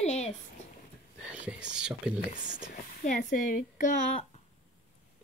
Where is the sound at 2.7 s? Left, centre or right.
Left.